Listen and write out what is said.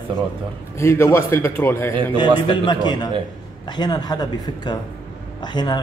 Throttle. هي دواسة البترول هي. إيه، دواسة اللي بالماكينة. إيه. أحيانا حدا بيفكها، أحيانا.